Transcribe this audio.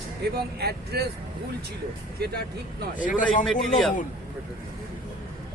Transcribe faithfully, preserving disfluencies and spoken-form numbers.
এবং অ্যাড্রেস ভুল ছিল, সেটা ঠিক নয়। এগুলো ইমেটেরিয়াল। সম্পূর্ণ ভুল।